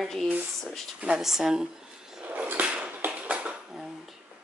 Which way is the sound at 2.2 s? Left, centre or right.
Right.